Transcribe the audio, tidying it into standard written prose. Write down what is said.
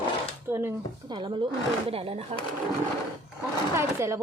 ตัวหนึ่งไปไหนแล้วไม่รู้มันเดินไปไหนแล้วนะคะ อ๋อใกล้ไปเสร็จแล้ว